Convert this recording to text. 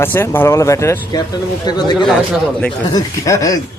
আছে ভালো ভালো ব্যাটারের। ক্যাপ্টেনের মুখটা দেখতে।